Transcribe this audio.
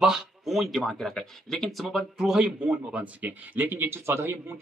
12 ہوٗنۍ دِوان کرٛٮ۪کہٕ، لیکن ژٕ مہٕ بَن 13ہِم ہوٗن مہٕ بَن ژٕ کینٛہہ۔ لیکن ییٚتہِ چھِ 14ہِم ہوٗن۔